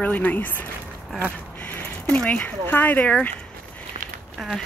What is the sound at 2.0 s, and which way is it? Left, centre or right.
Speech, left.